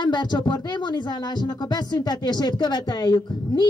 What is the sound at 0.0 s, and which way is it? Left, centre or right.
Speech, left.